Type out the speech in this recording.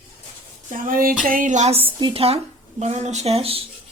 আমার এটাই লাস্ট পিঠা বানানো শেষ।